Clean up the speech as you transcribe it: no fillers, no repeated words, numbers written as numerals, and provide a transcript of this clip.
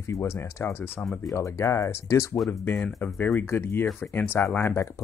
If he wasn't as talented as some of the other guys, this would have been a very good year for inside linebacker.